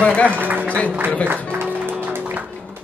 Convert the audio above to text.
Para acá. Sí, perfecto.